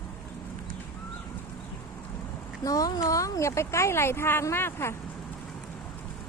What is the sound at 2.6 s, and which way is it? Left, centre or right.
Speech, left.